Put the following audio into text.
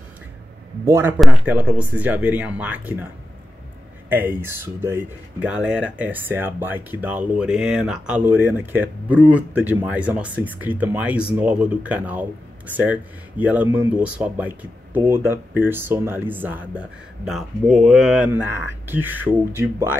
Bora pôr na tela para vocês já verem a máquina. É isso daí. Galera, essa é a bike da Lorena. A Lorena que é bruta demais, a nossa inscrita mais nova do canal, certo? E ela mandou sua bike toda personalizada da Moana. Que show de bike!